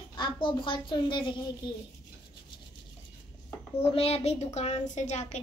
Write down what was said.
आपको बहुत सुंदर दिखेगी। वो मैं अभी दुकान से जाके।